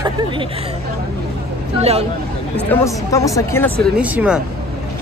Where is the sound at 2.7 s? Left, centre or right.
Centre.